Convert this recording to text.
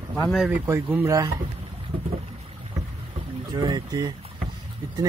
वहाँ में भी कोई घूम रहा है, जो है कि इतने।